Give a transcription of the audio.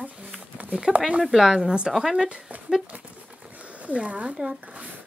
Ich hab einen mit Blasen. Hast du auch einen mit? Ja, da.